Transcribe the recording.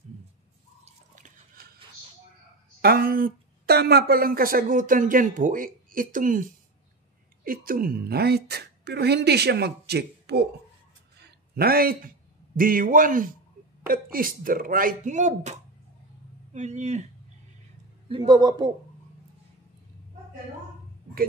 Ang tama palang kasagutan dyan po, itong knight. Pero hindi siya mag-check po. Knight D1. That is the right move. Anya. Halimbawa po,